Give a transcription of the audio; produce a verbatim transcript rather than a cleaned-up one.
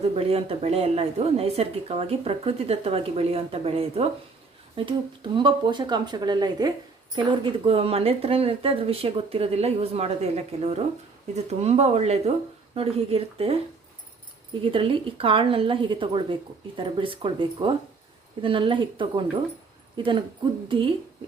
ಬೆಳೆಯುವಂಥ ಬೆಳೆ ಅಲ್ಲ ಇದು. ನೈಸರ್ಗಿಕವಾಗಿ ಪ್ರಕೃತಿದತ್ತವಾಗಿ ಬೆಳೆಯುವಂಥ ಬೆಳೆ ಇದು. ಇದು ತುಂಬ ಪೋಷಕಾಂಶಗಳೆಲ್ಲ ಇದೆ. ಕೆಲವ್ರಿಗೆ ಇದು ಗೊ- ಮನೆ ಹತ್ರನೇ ಇರುತ್ತೆ, ಅದ್ರ ವಿಷಯ ಗೊತ್ತಿರೋದಿಲ್ಲ, ಯೂಸ್ ಮಾಡೋದೇ ಇಲ್ಲ ಕೆಲವರು. ಇದು ತುಂಬ ಒಳ್ಳೆಯದು. ನೋಡಿ, ಹೀಗಿರುತ್ತೆ. ಈಗ ಇದರಲ್ಲಿ ಈ ಕಾಳನ್ನೆಲ್ಲ ಹೀಗೆ ತಗೊಳ್ಬೇಕು, ಈ ಥರ ಬಿಡಿಸ್ಕೊಳ್ಬೇಕು. ಇದನ್ನೆಲ್ಲ ಹೀಗೆ ತಗೊಂಡು ಇದನ್ನು ಗುದ್ದಿ.